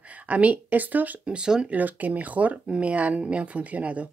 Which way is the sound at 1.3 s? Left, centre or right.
Centre.